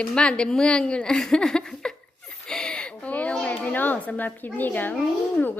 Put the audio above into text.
ต็มบ้านเต็มเมืองอยู่นะ โอเคเนาะแม่พี่น้อง สำหรับคลิปนี้ก็ลูก